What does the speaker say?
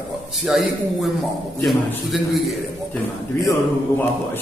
ဆရာကြီးဦးဝင်းမောင်ပေါ့။ တင်ပါ။ ဦးဇင်းတွေ့ခဲ့တယ်ပေါ့။ တင်ပါ။တပည့်တော်တို့ဟိုပါပေါ့။